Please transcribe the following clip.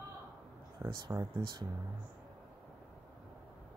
قسمت نیست.